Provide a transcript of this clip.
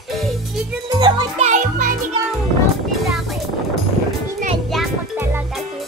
Dito na naman tayo, panigaw. Din ako eh. Sinadya ko talaga si